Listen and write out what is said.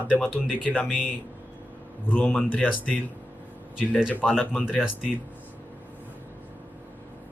माध्यमातून देखील आम्ही गृहमंत्री असतील, जिल्ह्याचे पालकमंत्री असतील.